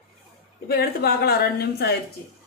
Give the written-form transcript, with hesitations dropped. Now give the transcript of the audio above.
இப்போ எடுத்து பார்க்கலாம். 2 நிமிஷம் ஆயிடுச்சு.